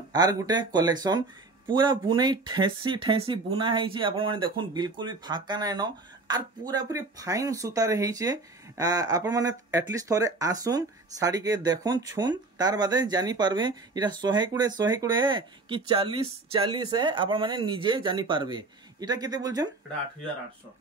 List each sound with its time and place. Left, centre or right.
0.1 s speech: centre